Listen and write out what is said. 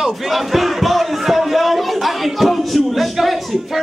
I've been balling so long, I can coach you to stretch it.